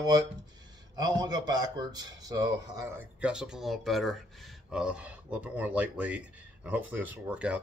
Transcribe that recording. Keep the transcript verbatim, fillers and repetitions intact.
What? I don't want to go backwards, so I got something a little better, uh, a little bit more lightweight, and hopefully this will work out.